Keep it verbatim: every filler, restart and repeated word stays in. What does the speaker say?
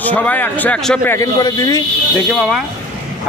সবাই একশো একশো প্যাকিং করে দিবি। দেখি মামা।